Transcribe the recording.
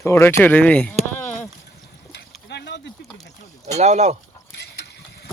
थोडं ठेवले मी. लाव लाव.